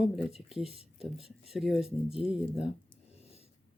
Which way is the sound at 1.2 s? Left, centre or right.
Centre.